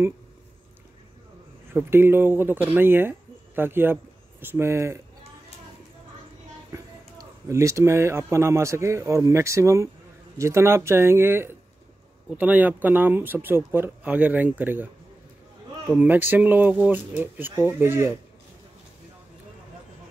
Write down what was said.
15 लोगों को तो करना ही है ताकि आप उसमें लिस्ट में आपका नाम आ सके, और मैक्सिमम जितना आप चाहेंगे उतना ही आपका नाम सबसे ऊपर आगे रैंक करेगा। तो मैक्सिमम लोगों को इसको भेजिए आप।